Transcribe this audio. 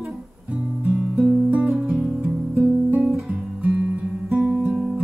(no speech)